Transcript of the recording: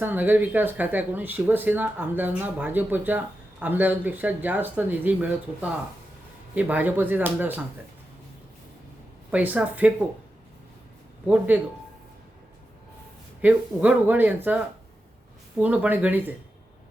नगरविकास खात्याकडून शिवसेना आमदारांना भाजपच्या आमदारांपेक्षा जास्त निधी मिळत होता, हे भाजपचेच आमदार सांगतात. पैसा फेको, वोट दे दो, हे उघड उघड यांचा पूर्णपणे गणित आहे.